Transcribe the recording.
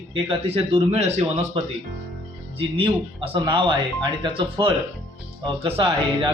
एक अतिशय दुर्मिळ अशी वनस्पती जी नीव असं नाव आहे आणि त्याचं फळ कसं आहे.